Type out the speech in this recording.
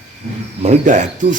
মানিকদা এত।